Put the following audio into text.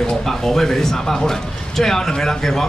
500，5买卖你300块来，最后两个人加。